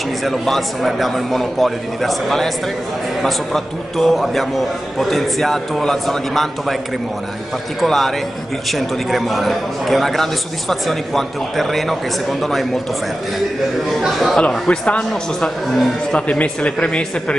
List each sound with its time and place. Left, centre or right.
0.2 s a man's voice: centre
7.8 s a man's voice: centre
14.0 s a man's voice: centre
14.4 s speech: centre
15.7 s a man's voice: centre
16.2 s speech: centre